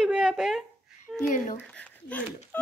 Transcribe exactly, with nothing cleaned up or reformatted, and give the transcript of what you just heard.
बेबे। ये लो, ये लो।